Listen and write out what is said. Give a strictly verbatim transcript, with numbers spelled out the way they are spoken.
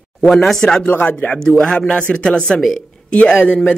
Waa Naasir Cabdulqaadir Cabdiwahaab Naasir Talasame iyo Aadan.